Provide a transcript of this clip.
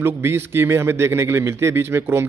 Look भी इसकी में हमें देखने के लिए मिलती है। बीच में क्रोम।